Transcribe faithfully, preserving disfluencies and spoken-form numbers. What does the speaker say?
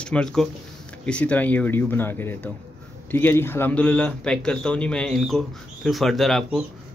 Customers को इसी तरह ये वीडियो बना के देता हूँ। ठीक है जी, अल्हम्दुलिल्लाह पैक करता हूँ जी मैं इनको, फिर फर्दर आपको।